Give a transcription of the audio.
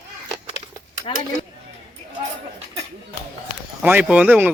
அம்மா, இப்போ வந்து உங்கள்